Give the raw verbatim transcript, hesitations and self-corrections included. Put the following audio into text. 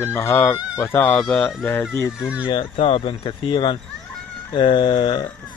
بالنهار وتعب لهذه الدنيا تعبا كثيرا. آه.